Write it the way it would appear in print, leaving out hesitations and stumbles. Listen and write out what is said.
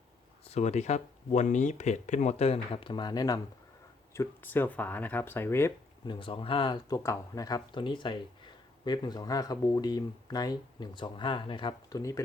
สวัสดีครับ วันนี้เพจเพชรมอเตอร์นะครับจะมาแนะนำ ชุดเสื้อฝานะครับ ใส่เวฟ125 ตัวเก่านะครับ ตัวนี้ใส่ เวฟ125คาบูดีมไนท์125 นะครับ ตัวนี้เป็น